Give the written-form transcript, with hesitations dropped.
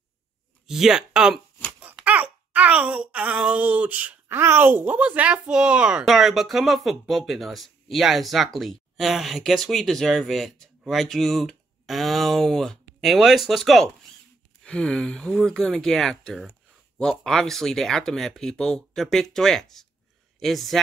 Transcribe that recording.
Yeah, ow, ow, ouch. Ow, what was that for? Sorry, but come up for bumping us. Yeah, exactly. I guess we deserve it. Right, Jude? Ow. Anyways, let's go. Who we're gonna get after? Well, obviously the Aftermath people. They're big threats. Exactly.